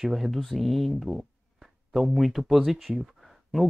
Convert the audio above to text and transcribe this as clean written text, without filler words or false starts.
Reduzindo. Então, muito positivo. No